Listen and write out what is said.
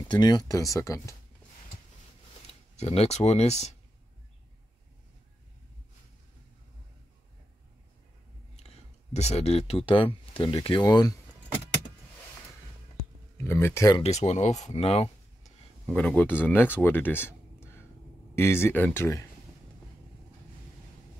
Continue 10 seconds. The next one is this. I did it 2 times. Turn the key on. Let me turn this one off. Now I'm gonna go to the next. What it is? Easy entry.